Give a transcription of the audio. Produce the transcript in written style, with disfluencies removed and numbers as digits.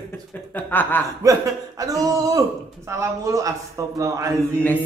Aduh, salah mulu, astagfirullahaladzim.